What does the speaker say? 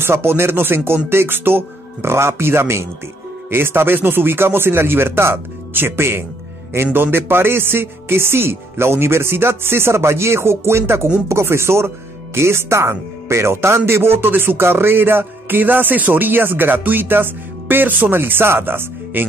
A ponernos en contexto rápidamente. Esta vez nos ubicamos en La Libertad, Chepén, en donde parece que sí, la Universidad César Vallejo cuenta con un profesor que es tan, pero tan devoto de su carrera que da asesorías gratuitas personalizadas en